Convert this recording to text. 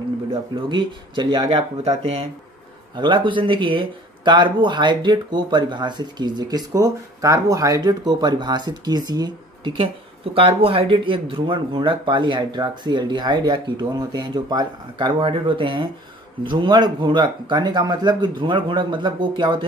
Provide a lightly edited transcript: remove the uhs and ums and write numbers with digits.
Video आपके होगी। चलिए आगे आपको बताते हैं। अगला क्वेश्चन देखिए, कार्बोहाइड्रेट को परिभाषित कीजिए। किसको? कार्बोहाइड्रेट को परिभाषित कीजिए। ठीक है, तो कार्बोहाइड्रेट एक ध्रुवण घूर्णक पॉलीहाइड्रॉक्सी एल्डिहाइड या कीटोन होते हैं। जो कार्बोहाइड्रेट होते हैं, ध्रुवण घूर्णक कहने का मतलब कि ध्रुवण घूर्णक मतलब वो क्या होते हैं?